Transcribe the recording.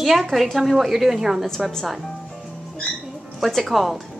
Yeah, Cody, tell me what you're doing here on this website. What's it called?